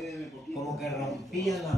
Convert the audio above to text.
Como que rompían la